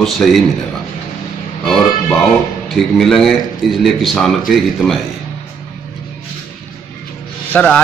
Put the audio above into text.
सही मिलेगा और भाव ठीक मिलेंगे, इसलिए किसान के हित में है ये। सर।